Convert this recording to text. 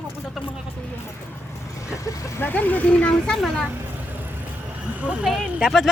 Mapunta tong mga katulong na to. Badan mo din hinahunsan mala. Dapat.